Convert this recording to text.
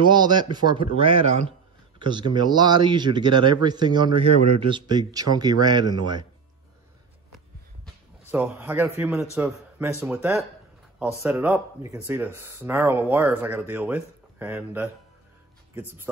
Do all that before I put the rad on, because it's going to be a lot easier to get at everything under here without this big chunky rad in the way. So I got a few minutes of messing with that. I'll set it up. You can see the snarl of wires I got to deal with, and get some stuff.